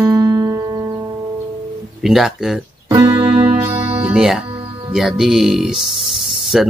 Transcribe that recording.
Pindah ke ini ya. Jadi.